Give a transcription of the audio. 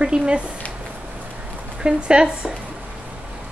Pretty Miss Princess.